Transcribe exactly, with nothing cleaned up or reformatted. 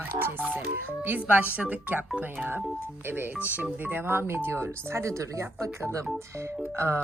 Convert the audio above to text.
Bahçesi. Biz başladık yapmaya. Evet, şimdi devam ediyoruz. Hadi Duru, yap bakalım. Aa,